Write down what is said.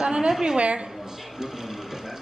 On it everywhere.